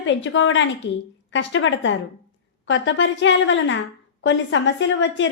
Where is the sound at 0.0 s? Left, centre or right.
Left.